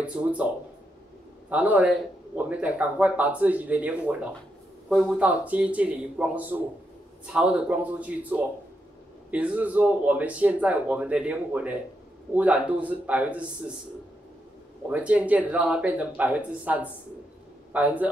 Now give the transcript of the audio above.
主轴，然后呢，我们得赶快把自己的灵魂哦，恢复到接近于光速，朝着光速去做。也就是说，我们现在我们的灵魂呢，污染度是40%，我们渐渐的让它变成30%、